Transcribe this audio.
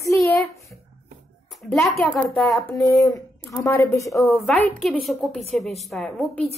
इसलिए ब्लैक क्या करता है, अपने हमारे वाइट के बिशप को पीछे भेजता है। वो पीछे।